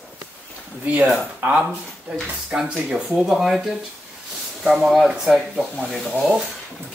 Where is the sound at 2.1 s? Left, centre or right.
Centre.